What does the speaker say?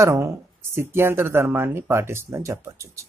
స్థిత్యంతర ధర్మాన్ని పాటిస్తుందని చెప్పచ్చు.